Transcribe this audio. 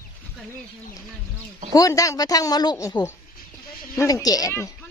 ພຸ້ນ ຕັ້ງໄປທາງໝໍລຸງພຸ້ນ ມັນຈັ່ງແຈບ.